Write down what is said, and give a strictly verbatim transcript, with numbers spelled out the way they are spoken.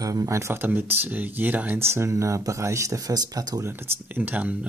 Einfach damit jeder einzelne Bereich der Festplatte oder des internen